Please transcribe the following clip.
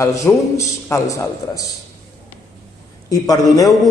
Els uns als altres. I perdoneu-vos.